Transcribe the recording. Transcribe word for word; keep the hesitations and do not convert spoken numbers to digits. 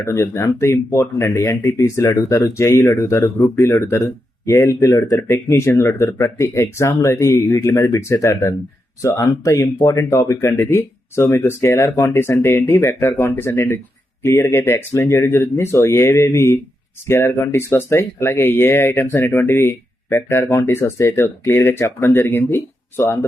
జరుగుతుంది. అంత ఇంపార్టెంట్ అండి. ఎన్టీపీసీలు అడుగుతారు, జేఈలు అడుగుతారు, గ్రూప్ డీలు అడుగుతారు, ఏఎల్పీలు అడుగుతారు, టెక్నీషియన్లు అడుగుతారు. ప్రతి ఎగ్జామ్ లో అయితే వీటి మీద బిట్స్ అయితే అడుగుతారు. సో అంత ఇంపార్టెంట్ టాపిక్ అండి ఇది. సో మీకు స్కేలార్ క్వాంటిటీస్ అంటే ఏంటి, వెక్టార్ క్వాంటిటీస్ అంటే ఏంటి క్లియర్ గా అయితే ఎక్స్ప్లెయిన్ చేయడం జరుగుతుంది. సో ఏవేవి స్కేలార్ క్వాంటిటీస్కి వస్తాయి, అలాగే ఏ ఐటమ్స్ అనేటువంటివి వెక్టార్ క్వాంటిటీస్ వస్తాయి అయితే క్లియర్ గా చెప్పడం జరిగింది. సో అందరూ.